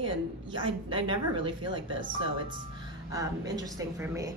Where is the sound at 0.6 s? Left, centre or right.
Centre.